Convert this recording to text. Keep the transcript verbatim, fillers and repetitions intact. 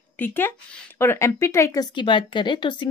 ठीक है। और एम्पीट्राइकस की बात करें तो।